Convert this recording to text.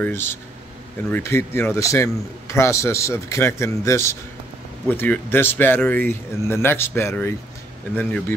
And repeat, you know, the same process of connecting this with this battery and the next battery, and then you'll be